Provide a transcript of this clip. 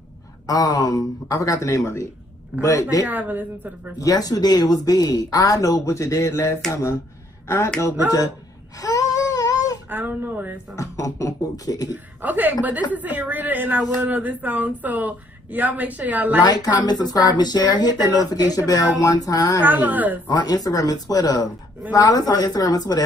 I forgot the name of it. But I don't think I ever listened to the first one. Yes, you did. It was big. I know what you did last summer. I know what you. Hey. I don't know that song. Okay. Okay, but this is Senorita, and I will know this song. So y'all make sure y'all like, comment, subscribe, and share. Hit that notification bell one time. Follow us on Instagram and Twitter. Follow us on Instagram and Twitter.